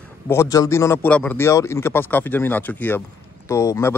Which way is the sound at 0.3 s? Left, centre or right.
Centre.